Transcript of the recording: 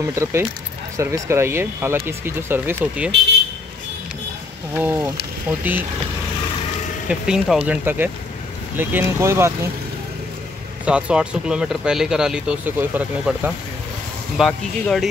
Kilometre पे service कराई है। हालांकि इसकी जो सर्विस होती है वो होती 15,000 तक है, लेकिन कोई बात नहीं, 700-800 किलोमीटर पहले करा ली तो उससे कोई फ़र्क नहीं पड़ता। बाकी की गाड़ी।